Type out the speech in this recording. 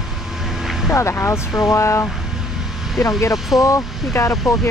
Get out of the house for a while. If you don't get a pool, you got a pool here.